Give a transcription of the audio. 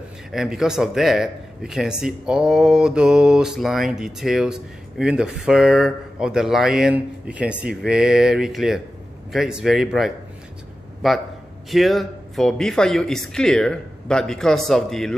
And because of that, you can see all those line details, even the fur of the lion, you can see very clear. Okay, it's very bright. But here for B5U it's clear, but because of the